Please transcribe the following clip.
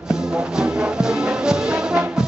(no speech)